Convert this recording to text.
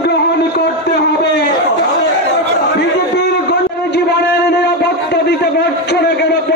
গ্রহণ করতে হবে। বিজেপির জীবনের নিরাপত্তা দিতে পারছ না কেন?